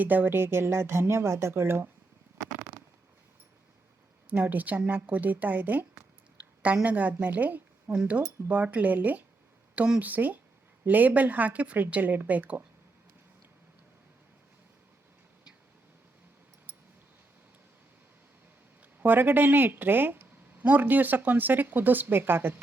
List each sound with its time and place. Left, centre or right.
0.0 s a woman's voice: right
2.7 s a sound: right
4.3 s speech: right
6.8 s a woman's voice: right
18.9 s speech: right